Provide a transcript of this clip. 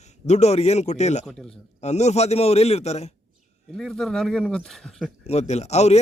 ದುಡ್ಡು ಅವ್ರಿಗೆ ಏನು ಕೊಟ್ಟಿಲ್ಲ? ಕೊಟ್ಟಿಲ್ಲ ಸರ್. ನೂರ್ ಫಾತಿಮಾ ಅವ್ರು ಎಲ್ಲಿರ್ತಾರೆ? ಎಲ್ಲಿ ಇರ್ತಾರೆ ನನಗೇನು ಗೊತ್ತು. ಗೊತ್ತಿಲ್ಲ ಅವ್ರು.